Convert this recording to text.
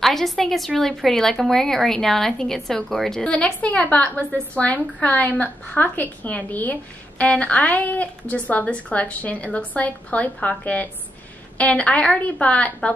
I just think it's really pretty. Like, I'm wearing it right now and I think it's so gorgeous. So the next thing I bought was this Lime Crime Pocket Candy, and I just love this collection. It looks like Polly Pockets, and I already bought